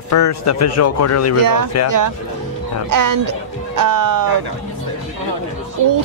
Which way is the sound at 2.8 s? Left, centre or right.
Right.